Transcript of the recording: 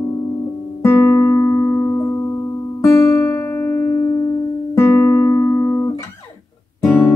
(no speech)